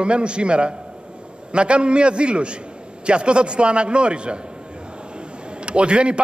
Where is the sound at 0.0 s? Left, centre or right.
Right.